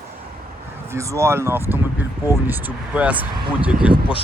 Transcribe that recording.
Візуально автомобіль повністю без будь-яких.